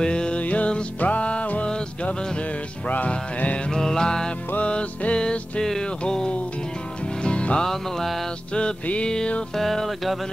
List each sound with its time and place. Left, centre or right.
0.0 s music: left
0.4 s music: left
3.7 s music: centre
4.6 s music: left
7.6 s music: centre
9.0 s music: centre
9.6 s music: centre